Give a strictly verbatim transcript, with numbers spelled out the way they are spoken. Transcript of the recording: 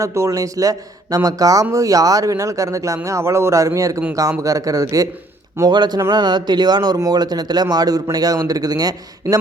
தோல் நைஸில் நம்ம காம்பு யார் வேணாலும் கறந்துக்கலாமுங்க. அவ்வளோ ஒரு அருமையாக இருக்குங்க காம்பு கறக்கிறதுக்கு. முகலட்சணம்லாம் நல்லா தெளிவான ஒரு முகலட்சணத்தில் மாடு விற்பனைக்காக வந்திருக்குதுங்க. இந்த.